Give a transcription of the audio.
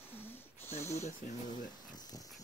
Maybe this in a little bit.